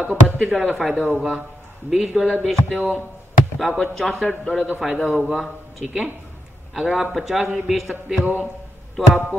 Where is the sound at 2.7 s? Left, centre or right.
Right.